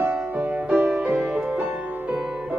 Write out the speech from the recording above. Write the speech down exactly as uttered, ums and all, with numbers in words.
(no speech)